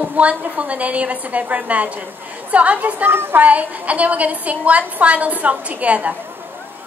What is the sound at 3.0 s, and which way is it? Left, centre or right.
Speech, right.